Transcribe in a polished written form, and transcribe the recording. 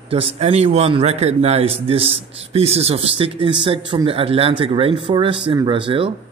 Does anyone recognize this species of stick insect from the Atlantic rainforest in Brazil?